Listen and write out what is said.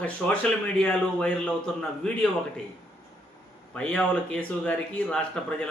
Social మీడియాలో viral అవుతున్న video ఒకటి పయ్యావుల కేశవ్ గారికి రాష్ట్ర ప్రజల.